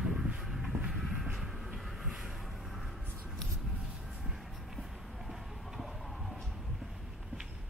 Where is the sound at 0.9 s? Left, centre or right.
Centre.